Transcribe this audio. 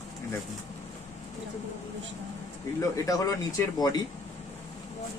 দেখুন, এগুলো, এটা হলো নিচের বডি।